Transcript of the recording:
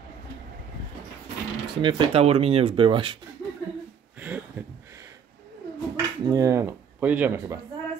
W sumie w tej Taorminie już byłaś. Nie no, pojedziemy chyba. Zaraz.